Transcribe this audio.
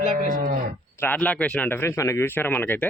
Third lactation అంటే friends మనకి చూసినారా మనకైతే.